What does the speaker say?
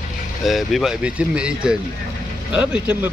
بيبقى بيتم إيه تاني؟ بيتم.